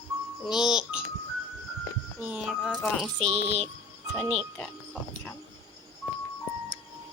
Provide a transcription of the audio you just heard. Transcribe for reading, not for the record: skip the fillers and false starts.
นี่ นี่ก็กล่องสี ส่วนนี้ก็ของทำ